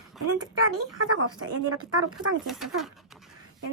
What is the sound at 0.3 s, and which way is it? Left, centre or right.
A woman's voice, right.